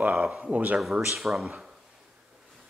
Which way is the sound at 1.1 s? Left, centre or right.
Centre.